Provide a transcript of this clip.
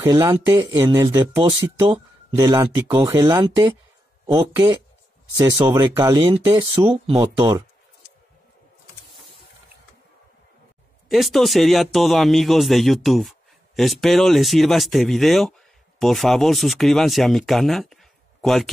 Congelante en el depósito del anticongelante o que se sobrecaliente su motor. Esto sería todo, amigos de YouTube. Espero les sirva este video. Por favor, suscríbanse a mi canal. Cualquier